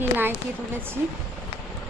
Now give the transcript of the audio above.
Nightie তুলেছি।